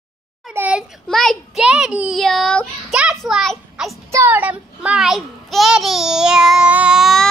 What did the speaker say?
Started my video. That's why I started my video.